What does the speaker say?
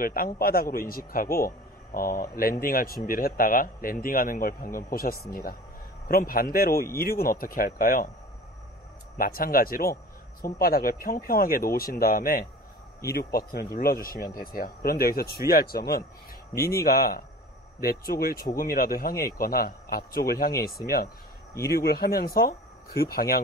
땅바닥으로 인식하고 랜딩할 준비를 했다가 랜딩하는 걸 방금 보셨습니다. 그럼 반대로 이륙은 어떻게 할까요? 마찬가지로 손바닥을 평평하게 놓으신 다음에 이륙 버튼을 눌러주시면 되세요. 그런데 여기서 주의할 점은 미니가 내 쪽을 조금이라도 향해 있거나 앞쪽을 향해 있으면 이륙을 하면서 그 방향.